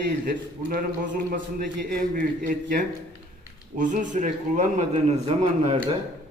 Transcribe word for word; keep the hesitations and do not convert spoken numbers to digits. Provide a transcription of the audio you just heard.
Değildir. Bunların bozulmasındaki en büyük etken uzun süre kullanmadığınız zamanlarda.